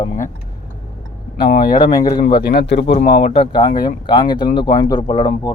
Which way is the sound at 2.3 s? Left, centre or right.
Left.